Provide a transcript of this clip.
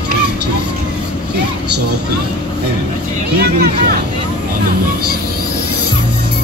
22. Feet Sophie and Kevin Fly on the mix.